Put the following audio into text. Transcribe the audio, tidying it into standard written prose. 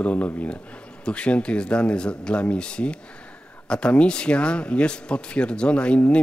Nowinę. Duch Święty jest dany dla misji, a ta misja jest potwierdzona innymi.